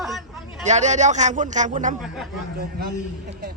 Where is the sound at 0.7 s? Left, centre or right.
Right.